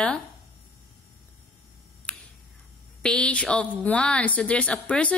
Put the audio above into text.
Page of Wands. So there's a person